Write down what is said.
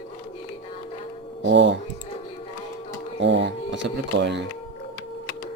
О. О, оце прикольно.